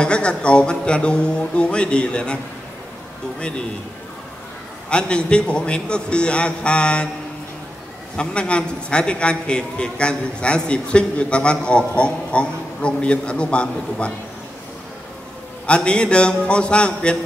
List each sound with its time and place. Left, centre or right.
0.0 s a man's voice: centre
3.3 s a man's voice: centre
4.8 s a man's voice: centre
8.2 s a man's voice: centre
15.6 s a man's voice: centre